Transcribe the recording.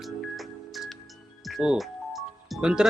Oh. Kontra.